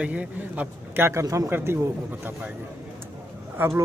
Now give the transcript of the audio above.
रही है। अब क्या कंफर्म करती वो बता पाएंगे। आप लोग।